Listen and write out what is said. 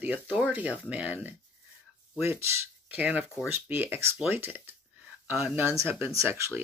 the authority of men, which can, of course, be exploited. Nuns have been sexually